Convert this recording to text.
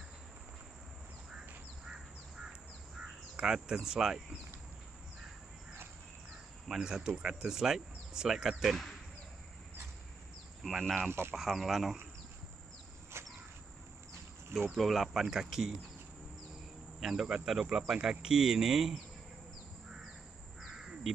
Curtain slide. Mana satu curtain slide, slide curtain. Mana hampa faham lah no. 28 kaki. Yang dok kata 28 kaki ni di